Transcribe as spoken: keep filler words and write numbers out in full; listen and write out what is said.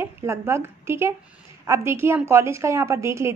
लगभग, ठीक है। अब देखिए हम कॉलेज का यहाँ पर देख लेते।